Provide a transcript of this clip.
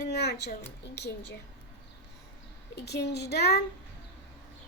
Ne açalım? İkinci. İkinciden.